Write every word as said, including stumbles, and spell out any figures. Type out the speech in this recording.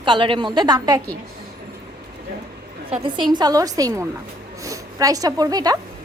কালারের মধ্যে, দামটা একই, সাথে সেম সালোয়ার, সেম ওড়না। প্রাইসটা পড়বে এটা।